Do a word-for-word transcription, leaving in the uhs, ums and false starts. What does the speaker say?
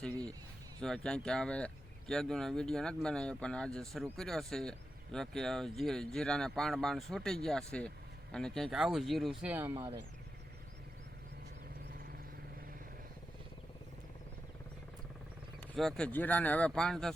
જો ક્યાંક કે હવે કેદુનો વિડીયો નથી બનાવ્યો, પણ આજે શરૂ કર્યો છે. જો કે હવે જીરાના પાણ બાણ છૂટી ગયા છે અને ક્યાંક આવું જીરું છે અમારે. જો કે જીરાને હવે પાણ તો.